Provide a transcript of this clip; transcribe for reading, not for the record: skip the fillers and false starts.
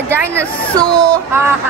Dinosaur.